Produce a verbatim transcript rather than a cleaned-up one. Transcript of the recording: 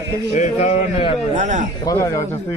না না। কথা।